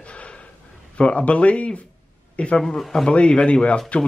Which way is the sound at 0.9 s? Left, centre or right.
Left.